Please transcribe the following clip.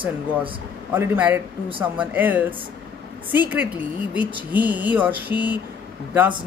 Was already married to someone else secretly, which he or she does.